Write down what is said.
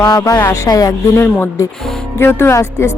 আবার আসায় একদিনের মধ্যে। যেহেতু আস্তে।